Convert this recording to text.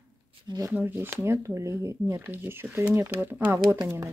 Наверное, здесь нету или нету здесь. Что-то ее нету в этом. А, вот они.